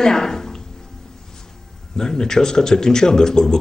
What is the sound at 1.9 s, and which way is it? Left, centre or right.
A woman's voice, left.